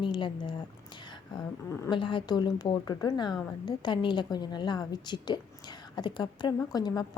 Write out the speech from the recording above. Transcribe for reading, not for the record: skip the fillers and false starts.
அந்த மிளகாய்த்தூளும் போட்டுட்டு நான் வந்து தண்ணியில் கொஞ்சம் நல்லா அவிச்சிட்டு அதுக்கப்புறமா கொஞ்சமாக.